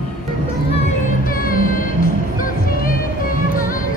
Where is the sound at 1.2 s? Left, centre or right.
Left.